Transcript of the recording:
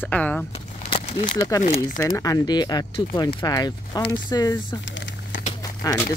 These look amazing, and they are 2.5 ounces. And